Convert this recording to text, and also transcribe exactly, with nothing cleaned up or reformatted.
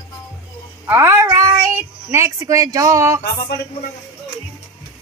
Alright! Next, si Kuya Jokes. Papapalit mo na.